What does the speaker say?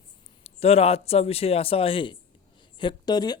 तर आजचा विषय असा आहे, हेक्टरी.